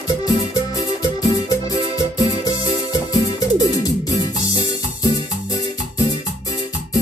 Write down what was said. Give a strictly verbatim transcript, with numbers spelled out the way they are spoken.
(no speech)